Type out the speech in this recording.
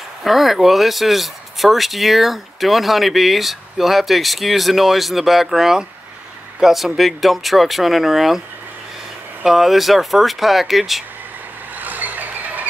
All right, well, this is first year doing honeybees. You'll have to excuse the noise in the background. Got some big dump trucks running around. This is our first package.